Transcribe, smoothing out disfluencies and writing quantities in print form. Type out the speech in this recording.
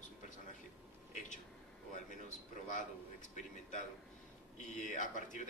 Un personaje hecho, o al menos probado, experimentado. Y a partir